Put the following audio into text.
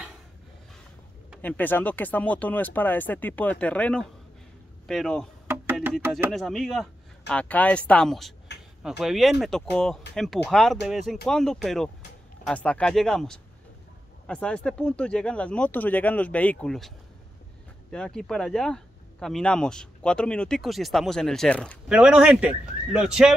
Empezando que esta moto no es para este tipo de terreno, pero felicitaciones, amiga, acá estamos. Me fue bien, me tocó empujar de vez en cuando, pero hasta acá llegamos. Hasta este punto llegan las motos o llegan los vehículos. Ya de aquí para allá caminamos 4 minuticos y estamos en el cerro. Pero bueno, gente, lo chévere.